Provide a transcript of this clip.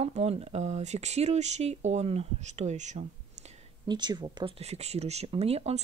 Он фиксирующий, он что еще? Ничего, просто фиксирующий. Мне он